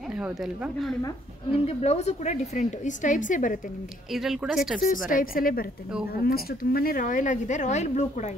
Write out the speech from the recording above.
ಹೌದಲ್ವಾ? ಇದು ನೋಡಿ ಮ್ಯಾಮ್, ನಿಮಗೆ ಬ್ಲೌಸು ಕೂಡ ಡಿಫ್ರೆಂಟ್, ಈ ಸ್ಟ್ರೈಪ್ಸೇ ಬರುತ್ತೆ ನಿಮಗೆ. ಇದ್ರಲ್ಲಿ ಕೂಡ ಸ್ಟ್ರೈಪ್ಸ್ ಸ್ಟ್ರೈಪ್ಸ್ ಅಲ್ಲೇ ಬರುತ್ತೆ. ಆಲ್ಮೋಸ್ಟ್ ತುಂಬಾನೇ ರಾಯಲ್ ಆಗಿದೆ, ರಾಯಲ್ ಬ್ಲೂ ಕೂಡ.